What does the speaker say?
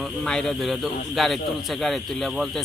মাইরে ধরে গাড়ি তুলছে, গাড়ি তুলে বলতে।